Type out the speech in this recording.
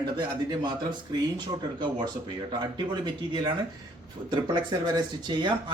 വേണ്ടത് അതിന്റെ മാത്രം സ്ക്രീൻഷോട്ട് എടുക്കുക, വാട്സപ്പ് ചെയ്യുക കേട്ടോ. അടിപൊളി മെറ്റീരിയലാണ്. XXXL വരെ സ്റ്റിച്ച് ചെയ്യാം.